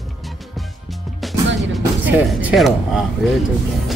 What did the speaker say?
중간 이름 채로. 아, 왜 저.